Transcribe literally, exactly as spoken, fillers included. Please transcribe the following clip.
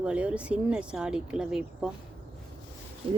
ஒரு சின்ன சாடிக்குள்ளே வைப்போம். இது.